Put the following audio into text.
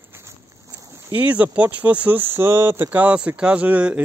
И започва с, така да се каже,